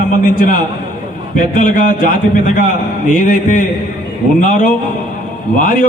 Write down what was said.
సంబంధించిన పెద్దలుగా, జాతిపితగా ఏదైతే ఉన్నారో వారి.